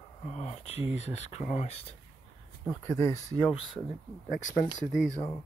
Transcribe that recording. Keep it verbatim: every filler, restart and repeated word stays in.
Oh, Jesus Christ. Look at this. Yo, so expensive these are.